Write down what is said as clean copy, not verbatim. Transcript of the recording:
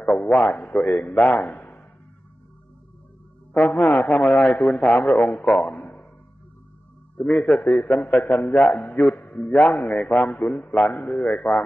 ก็ไหว้ตัวเองได้ ข้อห้าทำอะไรทูลถามพระองค์ก่อน จะมีสติสัมปชัญญะหยุดยั้งในความสูญปลันหรือความ